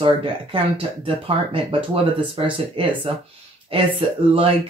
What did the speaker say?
Or the account department, but whoever this person is, it's like.